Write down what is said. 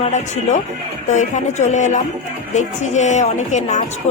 ছিল, তো এখানে চলে এলাম। দেখছি যে অনেকে নাচ।